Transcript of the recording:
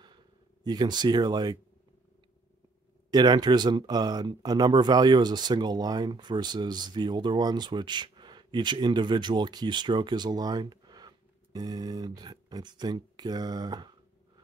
You can see here, like, it enters a number value as a single line versus the older ones, which each individual keystroke is a line. And I think